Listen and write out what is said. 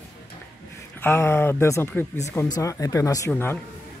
À des entreprises comme ça, internationales.